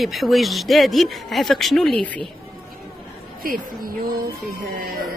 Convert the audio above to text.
بحوايج جدادين. عافاك شنو اللي فيه؟ فيه فليو، فيه.